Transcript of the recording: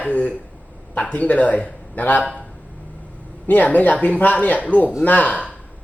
คือ ตัดทิ้งไปเลยนะครับ เนี่ยเหมือนอย่างพิมพ์พระเนี่ยรูปหน้า